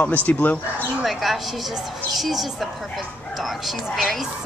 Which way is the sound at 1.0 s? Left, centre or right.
Centre.